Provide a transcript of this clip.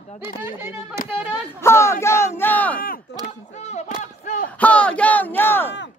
믿으시는 분들은 허경영! 박수 박수! 허경영!